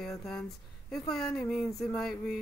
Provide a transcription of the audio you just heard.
Thence, if by any means it might reach.